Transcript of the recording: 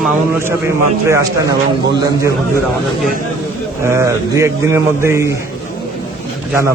মামুনুল সাহেব এই মাত্রই আসলেন এবং বললেন যে হুজুর আমাদেরকে দুই একদিনের মধ্যেই জানাবেন।